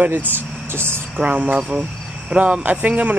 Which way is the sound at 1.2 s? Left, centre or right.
Right.